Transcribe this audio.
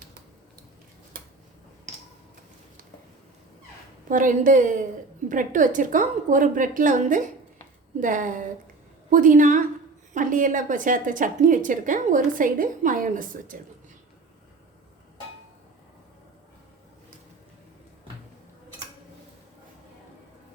இப்போ 2 ப்ரெட்டு வச்சுருக்கோம். ஒரு ப்ரெட்டில் வந்து இந்த புதினா மல்லியெல்லாம் இப்போ சேர்த்த சட்னி வச்சுருக்கேன். ஒரு சைடு மயோனஸ் வச்சுருக்கேன்.